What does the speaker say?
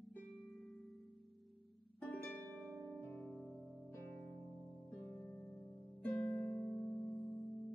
(no speech)